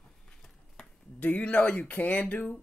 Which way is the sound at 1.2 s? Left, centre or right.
Left.